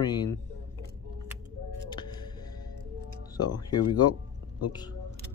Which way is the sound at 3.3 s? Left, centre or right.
Centre.